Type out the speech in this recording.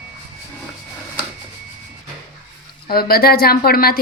હવે બધા જામફળમાંથી.